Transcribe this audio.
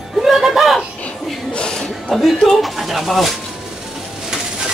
Kumira ta! Abi ito! Trabaho.